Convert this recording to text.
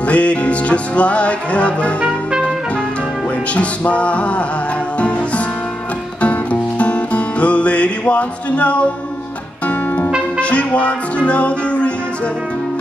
Lady's just like heaven when she smiles. The lady wants to know, she wants to know the reason.